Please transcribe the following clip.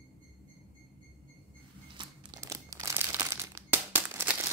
(no speech)